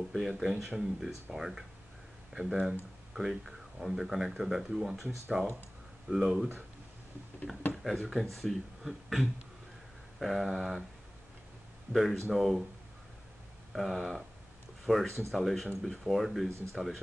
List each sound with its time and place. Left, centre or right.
0.1 s speech: centre
7.7 s speech: centre
11.9 s speech: centre
13.7 s speech: centre